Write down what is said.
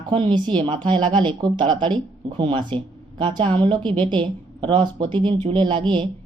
মাখন মিশিয়ে মাথায় লাগালে খুব তাড়াতাড়ি ঘুম আসে। কাঁচা আমলকি বেটে রস প্রতিদিন চুলে লাগিয়ে।